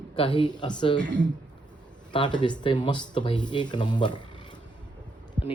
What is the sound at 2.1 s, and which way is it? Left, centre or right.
Speech, centre.